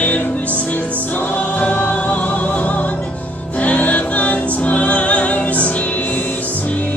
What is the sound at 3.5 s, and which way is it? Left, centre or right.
Music, left.